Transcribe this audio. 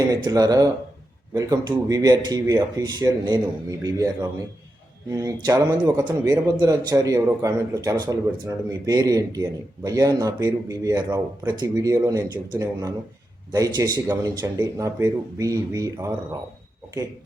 మిత్రులారా, welcome to BVR TV official. నేను మీ BVR రావుని. చాలామంది ఒకతను వీరభద్రాచారి ఎవరో కామెంట్లో చాలాసార్లు పెడుతున్నాడు, మీ పేరు ఏంటి అని. భయ్యా, నా పేరు బీవీఆర్ రావు. ప్రతి వీడియోలో నేను చెబుతూనే ఉన్నాను, దయచేసి గమనించండి. నా పేరు బీవీఆర్ రావు. ఓకే.